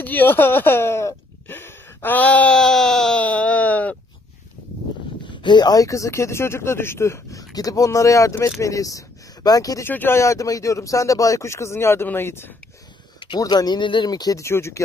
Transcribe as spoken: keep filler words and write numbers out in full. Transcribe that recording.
Acıyor. Aa! Hey ay kızı, kedi çocuk da düştü. Gidip onlara yardım etmeliyiz. Ben kedi çocuğa yardıma gidiyorum. Sen de baykuş kızın yardımına git. Buradan inilir mi kedi çocuk ya?